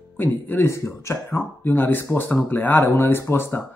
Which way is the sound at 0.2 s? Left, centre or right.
Left.